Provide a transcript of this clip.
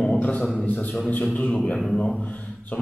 Otras administraciones y otros gobiernos, ¿no?